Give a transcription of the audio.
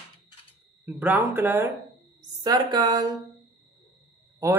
Brown color circle.